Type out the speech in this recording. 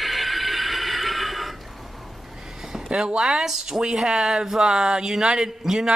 And last, we have United